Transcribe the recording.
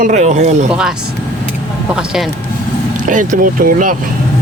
Re, oh, ayan oh. Bukas. Bukas yan. Ay, tumutulak.